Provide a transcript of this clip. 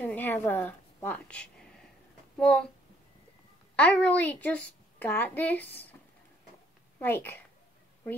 Shouldn't have a watch. Well, I really just got this, like,